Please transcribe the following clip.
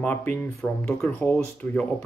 Mapping from Docker host to your